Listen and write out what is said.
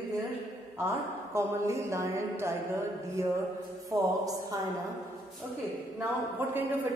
There are commonly lion, tiger, deer, fox, hyena. Okay, now what kind of